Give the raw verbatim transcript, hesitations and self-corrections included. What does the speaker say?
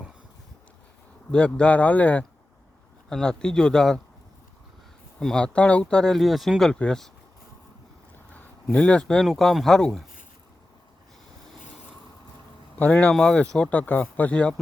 બે દાર હાલે અને આ ત્રીજો દાર એમાં અટાણે ઉતારેલી છે સિંગલ ફેસ. નિલેશભાઈનું કામ સારું છે, પરિણામ આવે સો ટકા. પછી આપણે.